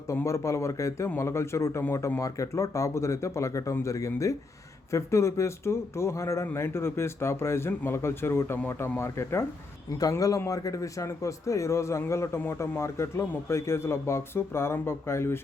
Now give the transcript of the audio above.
90 రూపాయల వరకు అయితే మొలకల చెరువు టమోటా మార్కెట్లో టాప్ ధర అయితే పలకటం జరిగింది. ₹50 to ₹290 top price in Molakalacheruvu tomato market. ఇంకా అంగళ్ళ మార్కెట్ విషయానికి వస్తే, ఈరోజు అంగళ్ళ టమోటా మార్కెట్లో 30 కేజీల బాక్సు ప్రారంభ కాయల విషయానికి.